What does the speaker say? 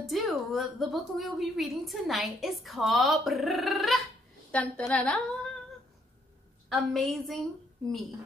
The book we will be reading tonight is called dun, dun, dun, dun, Amazing Me.